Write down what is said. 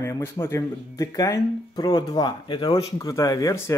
Мы смотрим Dakine Pro 2. Это очень крутая версия.